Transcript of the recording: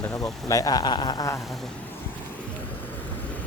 นะครับผมไหลอาอาอาอาครับผม